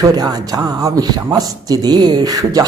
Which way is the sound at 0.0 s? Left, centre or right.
Centre.